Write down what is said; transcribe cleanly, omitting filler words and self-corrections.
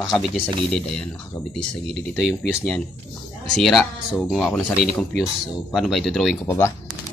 Nakakabit niya sa gilid. Ayan, nakakabit niya sa gilid. Ito yung fuse niyan. Nasira. So, gumawa ako ng sarili kong fuse. So, paano ba ito? Drawing ko pa ba?